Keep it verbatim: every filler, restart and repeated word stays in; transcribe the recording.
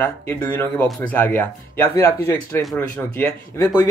ये do you know के box में से आ गया, या फिर आपकी जो एक्स्ट्रा इन्फॉर्मेशन होती है, या फिर कोई भी।